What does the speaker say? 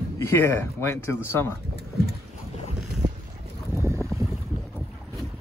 Yeah, wait until the summer.